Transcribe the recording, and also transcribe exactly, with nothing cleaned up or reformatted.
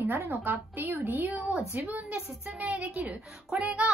になるのかっていう理由を自分で説明できる。これが